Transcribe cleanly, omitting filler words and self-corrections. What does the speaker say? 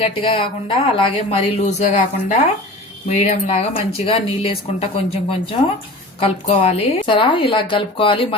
గట్టిగా కాకుండా అలాగే మరీ లూజ్గా కాకుండా మీడియం లాగా మంచిగా నీళ్ళు వేసుకుంటా కొంచెం కొంచెం కలుపుకోవాలి. సరే, ఇలా కలుపుకోవాలి.